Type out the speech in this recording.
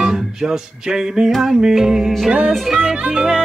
Just Jamie and me. Just Ricky.